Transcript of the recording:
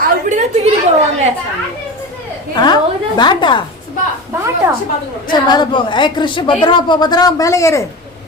அப்படிதான் தூக்கிட்டு போவாங்க. பேட்டா? பேட்டா. சரி, மேலே போங்க. ஏ கிருஷ், பத்திரமா போ, பத்திரமா மேலே ஏறு.